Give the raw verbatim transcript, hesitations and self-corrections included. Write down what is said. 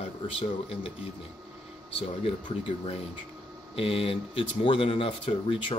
or so in the evening. So I get a pretty good range. And it's more than enough to recharge.